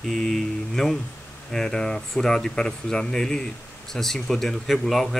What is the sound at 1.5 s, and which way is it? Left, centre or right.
Speech, centre.